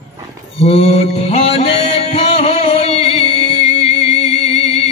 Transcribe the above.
हो लेखा होई।